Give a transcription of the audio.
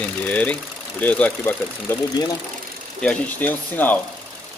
Entenderem, beleza? Olha que bacana, em cima da bobina. E a gente tem um sinal.